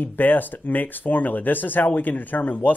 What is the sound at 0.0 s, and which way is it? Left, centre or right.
Speech, left.